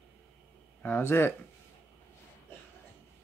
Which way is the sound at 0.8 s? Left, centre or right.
Left.